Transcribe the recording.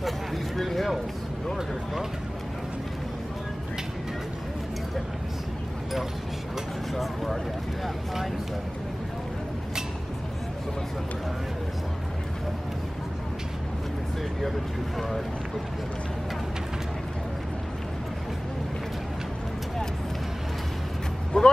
These Green Hills. Nora gonna come up? No, shot. We're already out. Someone said we're 9. We can save the other two for our put together. We're going.